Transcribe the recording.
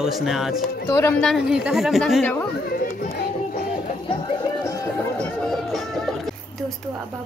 उसने आज। तो रमदान नहीं था, रमदान क्या हुआ? दोस्तों अब।